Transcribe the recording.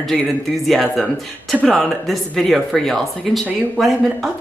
Energy and enthusiasm to put on this video for y'all so I can show you what I've been up